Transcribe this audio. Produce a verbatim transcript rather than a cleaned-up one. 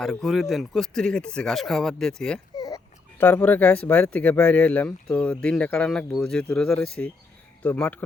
আর ঘুরে দেন কস্তুরি খাইতেছে ঘাস খাওয়া বাদ দিয়ে। তারপরে গাছ বাইরে থেকে বাইরে এলাম, তো দিনটা কাটা নাকবো যেহেতু রোজা রয়েছি, তো মাঠ।